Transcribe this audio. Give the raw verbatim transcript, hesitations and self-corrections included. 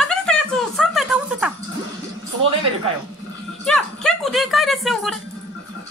れたやつをさん体倒せた。そのレベルかよ。いや、結構でかいですよ、これ。